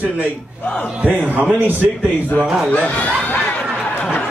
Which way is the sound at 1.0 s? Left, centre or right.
Right.